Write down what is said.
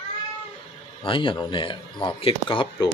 なんやろね。まあ、結果発表。